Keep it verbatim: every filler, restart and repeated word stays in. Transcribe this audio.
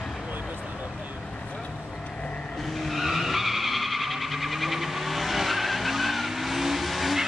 (no speech)